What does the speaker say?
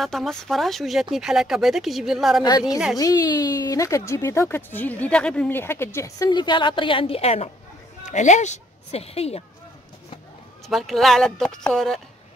ما صفراش وجاتني بحال هكا بيضة، كيجيب لي الله راه ما بنيناش. زوينة كتجي بيضة وكتجي لذيذة غير بالمليحه، كتجي حسن اللي فيها العطريه عندي أنا. علاش؟ صحية. تبارك الله على الدكتور.